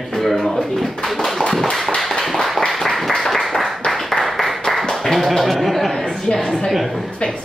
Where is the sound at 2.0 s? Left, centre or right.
Centre.